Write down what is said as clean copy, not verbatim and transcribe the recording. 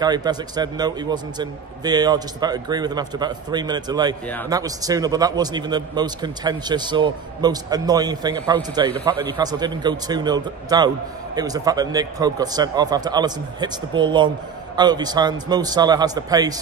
Gary Beswick said no, he wasn't, and VAR just about agree with him after about a 3-minute delay. Yeah. And that was 2-0, but that wasn't even the most contentious or most annoying thing about today. The fact that Newcastle didn't go 2-0 down, it was the fact that Nick Pope got sent off after Alisson hits the ball long out of his hands. Mo Salah has the pace.